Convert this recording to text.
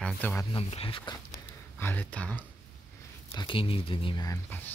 Naprawdę ładna marchewka, ale ta, takiej nigdy nie miałem, patrzcie.